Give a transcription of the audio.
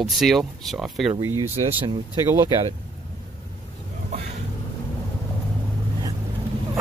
Seal, so I figured I'd reuse this and take a look at it.